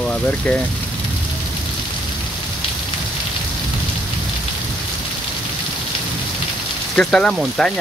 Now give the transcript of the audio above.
A ver qué. Es que está la montaña.